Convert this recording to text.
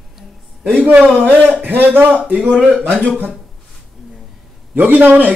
이거의 해가 이거를 만족한, 여기 나오는.